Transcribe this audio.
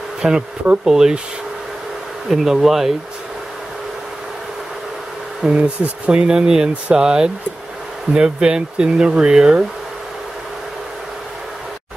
Kind of purplish in the light. And this is clean on the inside. No vent in the rear.